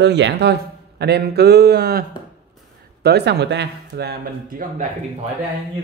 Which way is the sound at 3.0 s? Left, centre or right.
Right.